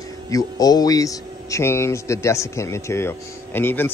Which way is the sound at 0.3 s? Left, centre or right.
Centre.